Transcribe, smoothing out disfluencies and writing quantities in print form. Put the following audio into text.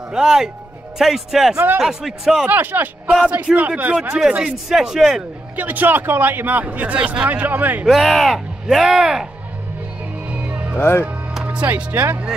Right, taste test. No, no. Ashley Todd. Ash, Ash. Barbecue the Grudges in session. Get the charcoal out your mouth. You taste mine, do you know what I mean? Yeah, yeah. Right. A taste, yeah?